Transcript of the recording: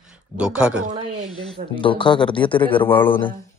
धोखा कर दिया तेरे घर वालों ने।